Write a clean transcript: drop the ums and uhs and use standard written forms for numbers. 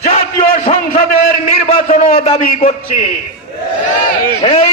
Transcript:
জাতীয় সংসদের নির্বাচনও দাবি করছি। সেই।